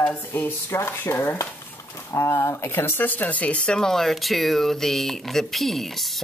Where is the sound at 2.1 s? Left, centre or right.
Left.